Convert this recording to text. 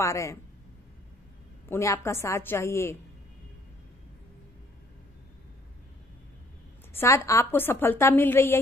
पा रहे हैं, उन्हें आपका साथ चाहिए। शायद आपको सफलता मिल रही है।